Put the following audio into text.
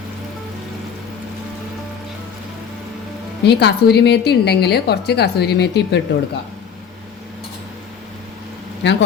ഇനി കസൂരി മേത്തി ഉണ്ടെങ്കിൽ കുറച്ച് കസൂരി മേത്തി ഇപ്പം ഇട്ട് കൊടുക്കാം. ഞാൻ